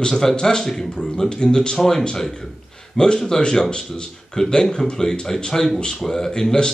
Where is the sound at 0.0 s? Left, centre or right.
Centre.